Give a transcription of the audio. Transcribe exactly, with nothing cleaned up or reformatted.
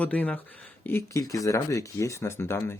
Годинах і кількість заряду, який є у нас на даний.